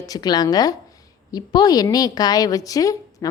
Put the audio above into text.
வச்சுக்கலாங்க. இப்போது எண்ணெயை காய வச்சு.